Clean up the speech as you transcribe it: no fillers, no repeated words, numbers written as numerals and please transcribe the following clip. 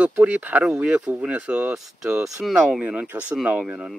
그 뿌리 바로 위에 부분에서 순 나오면은, 겨순 나오면은.